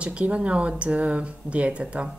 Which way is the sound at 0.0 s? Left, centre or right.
Right.